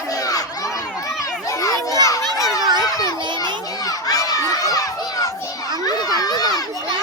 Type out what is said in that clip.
மீன் இருக்க வாய்ப்பு இல்லை. அங்கிட்டு தண்ணி தான்.